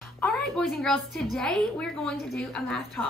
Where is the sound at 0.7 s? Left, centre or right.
Centre.